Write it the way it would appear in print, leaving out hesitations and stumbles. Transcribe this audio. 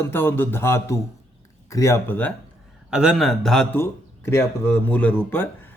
ಅಂತ ಒಂದು ಧಾತು ಕ್ರಿಯಾಪದ, ಅದನ್ನು ಧಾತು ಕ್ರಿಯಾಪದದ ಮೂಲ ರೂಪ.